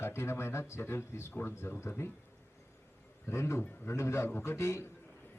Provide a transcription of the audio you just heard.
కఠినమైన చర్యలు తీసుకోవడం జరుగుతుంది. రెండు విధాలు. ఒకటి,